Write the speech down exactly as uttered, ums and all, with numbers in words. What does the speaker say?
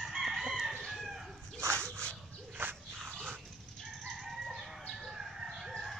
(no speech)